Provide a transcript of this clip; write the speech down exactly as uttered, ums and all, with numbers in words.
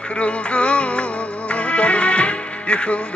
Kırıldı dalım, yıkıldı.